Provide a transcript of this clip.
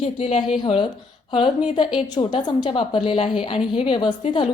घेतलेली आहे हळद. हळद मी इथं एक छोटा चमचा वापरलेला आहे आणि हे व्यवस्थित हलवून.